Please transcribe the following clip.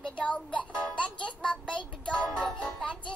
Dog. That's just my baby dog. That's just.